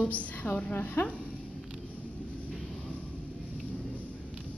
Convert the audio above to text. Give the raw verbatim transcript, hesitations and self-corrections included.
وبالصحه والراحة.